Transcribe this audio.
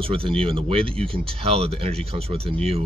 Within you, and the way that you can tell that the energy comes from within you